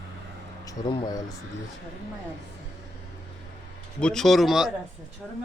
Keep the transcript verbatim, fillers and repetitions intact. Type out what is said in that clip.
Çorum mayalısı diyor. Çorum mayalısı. Bu Çorum'a Çorum.